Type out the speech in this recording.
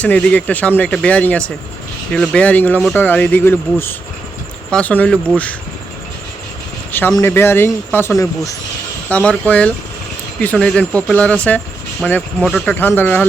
এদিকে একটা সামনে একটা বেয়ারিং আছে, এটা হলো বেয়ারিং হলো মোটর, আর এদিকে হলো বুশ, পাশনে হলো বুশ, সামনে বেয়ারিং পাশনে বুশ, তামার কয়েল, পিছনে দেন পপুলার আছে, মানে মোটরটা ঠান্ডা রাখার।